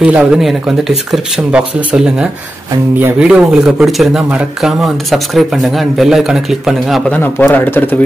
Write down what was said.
Feel ஆகுதுன்னு எனக்கு வந்து டிஸ்கிரிப்ஷன் பாக்ஸில் சொல்லுங்கள். And N video உங்களுக்கு பிடிச்சிருந்தா மறக்காமல் வந்து சப்ஸ்கிரைப் பண்ணுங்கள் அண்ட் பெல் ஐக்கானை கிளிக் பண்ணுங்கள். அப்போ தான் நான் போடுற அடுத்தடுத்த.